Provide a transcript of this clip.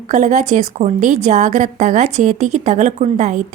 ముక్కలుగా చేసుకోండి. జాగ్రత్తగా చేతికి తగలకుండా అయితే.